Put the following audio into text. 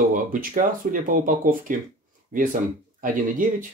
Бычка, судя по упаковке, весом 1,9.